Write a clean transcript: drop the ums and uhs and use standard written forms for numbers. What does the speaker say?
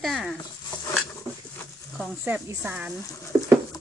จ้า ของแซ่บอีสาน